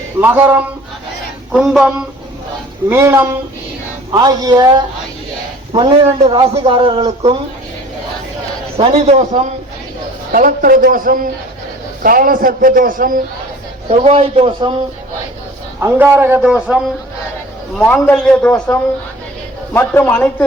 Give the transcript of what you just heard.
மகரம், கும்பம், மீனம் ஆகிய 12 ராசிக்காரர்களுக்கும் சனி தோஷம், கலத்திர தோஷம், காலசர்ப்ப தோஷம், செவ்வாய் தோஷம், அங்காரக தோஷம், மாங்கல்ய தோஷம் மற்றும் அனைத்து.